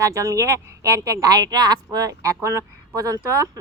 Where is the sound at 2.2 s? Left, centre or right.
Right.